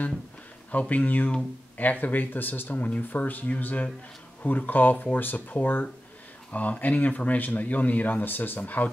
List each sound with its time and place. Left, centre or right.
0.7 s speech: left